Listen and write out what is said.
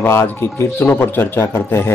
आज के कीर्तनों पर चर्चा करते हैं।